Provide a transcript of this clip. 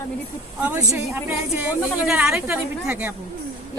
অবশ্যই আপনি এই যে এটার আরেকটা রিপিট থাকে আপু।